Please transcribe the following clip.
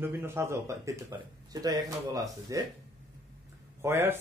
ভিন্ন সাজাও পেতে পারে। সেটাই এখানে বলা আছে যে হোয়ার।